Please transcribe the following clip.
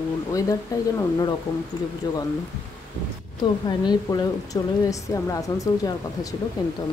ওয়েদারটাই যেন অন্যরকম, পুজো পুজো গন্ধ। তো ফাইনালি চলেও এসেছি আমরা। আসানসোল যাওয়ার কথা ছিল, কিন্তু।